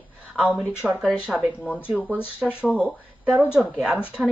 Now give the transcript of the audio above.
আওয়ামী লীগ সরকারের সাবেক মন্ত্রী উপদেষ্টা সহ ১৩ জনকে আনুষ্ঠানিক।